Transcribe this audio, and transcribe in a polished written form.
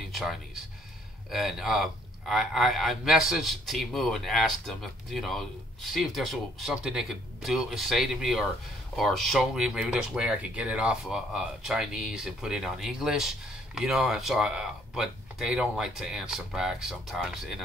Chinese. And I messaged Temu and asked them if, you know, see if there's something they could do, say to me or show me. Maybe there's a way I could get it off Chinese and put it on English, you know. And so, but they don't like to answer back sometimes. And